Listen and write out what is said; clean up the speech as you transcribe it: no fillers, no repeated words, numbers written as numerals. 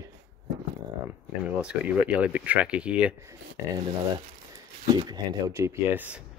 Then we've also got your Yellowbic tracker here and another handheld GPS.